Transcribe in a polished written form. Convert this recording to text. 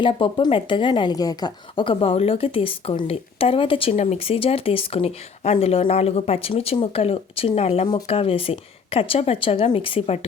ఇలా పప్పు మెత్తగా నలిగాక ఒక బౌల్లోకి తీసుకోండి. తర్వాత చిన్న మిక్సీ జార్ తీసుకుని అందులో 4 పచ్చిమిర్చి ముక్కలు, చిన్న అల్లం ముక్క వేసి కచ్చపచ్చగా మిక్సీ పట్టు.